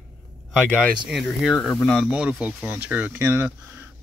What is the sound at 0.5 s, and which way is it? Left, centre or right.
Speech, centre.